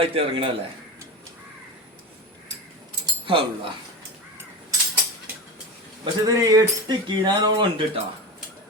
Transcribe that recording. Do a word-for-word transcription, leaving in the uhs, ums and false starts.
ആയിട്ട് ഇറങ്ങണല്ലേ? അള്ളാ. പക്ഷെ ഇതൊരു എട്ട് കിലോനോളം ഉണ്ട് കേട്ടോ.